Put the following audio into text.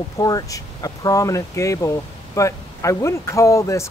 Porch, a prominent gable, but I wouldn't call this